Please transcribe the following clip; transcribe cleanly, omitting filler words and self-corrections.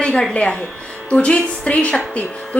घडले आहे. तुझीच स्त्री शक्ती.